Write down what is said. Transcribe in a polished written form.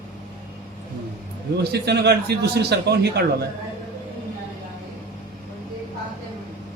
व्यवस्थित त्यानं गाडी ती दुसरी सरकावून ही काढला आहे.